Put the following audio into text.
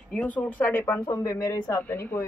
You suit 550 में मेरे हिसाब से नहीं कोई।